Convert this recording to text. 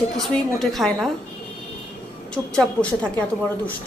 কিছুই মোটে খায় না, চুপচাপ বসে থাকে, এত বড় দুষ্ট।